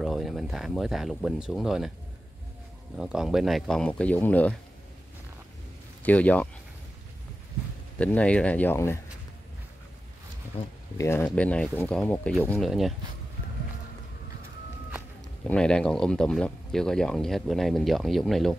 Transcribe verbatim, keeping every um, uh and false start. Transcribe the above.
Rồi mình thả mới thả lục bình xuống thôi nè. Đó, còn bên này còn một cái dũng nữa chưa dọn, tính nay ra dọn nè. Đó, thì bên này cũng có một cái dũng nữa nha. Dũng này đang còn um tùm lắm, chưa có dọn gì hết. Bữa nay mình dọn cái dũng này luôn.